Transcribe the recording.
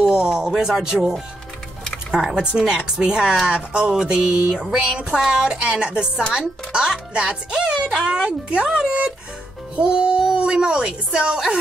Where's our jewel? All right, what's next? We have, oh, the Raincloud and the sun. Ah, that's it. I got it. Holy moly. So